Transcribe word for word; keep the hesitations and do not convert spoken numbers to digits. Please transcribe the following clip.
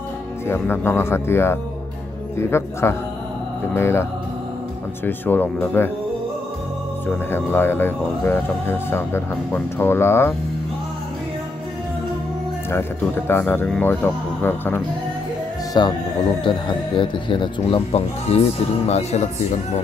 Thiamna hmanga khatia tih vek kha ti mai la an sawi sual awm lo ve. Chuan heng lai a lei hawl vel atang hian sound ten han control a, ngaithla tute tana ring mawi tawk tur vel khan sound volume ten han pe ti khian a chung lampang khi ti ring mahse la khi kan hmu.